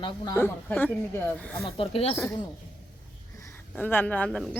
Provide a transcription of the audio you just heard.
না, আমার খাইতে নিকে আমার তরকারি আছে কোনো। জান রান্ধেন।